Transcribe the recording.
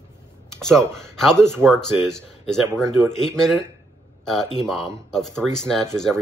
So how this works is that we're going to do an 8-minute EMOM of 3 snatches every